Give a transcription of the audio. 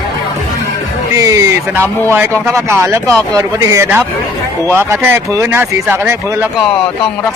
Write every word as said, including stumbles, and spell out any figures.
ที่สนามมวยกองทัพอากาศแล้วก็เกิดอุบัติเหตุนะครับ หัวกระแทกพื้นนะศีรษะกระแทกพื้นแล้วก็ต้องรัก